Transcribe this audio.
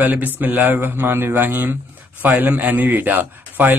पहले बिस्मिल्लाहिर्रहमानिर्रहीम। Phylum Annelida.